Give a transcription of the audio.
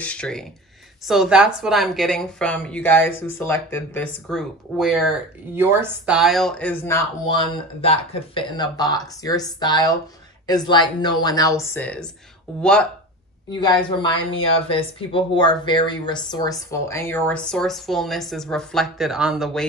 So that's what I'm getting from you guys who selected this group, where your style is not one that could fit in a box. Your style is like no one else's. What you guys remind me of is people who are very resourceful, and your resourcefulness is reflected on the way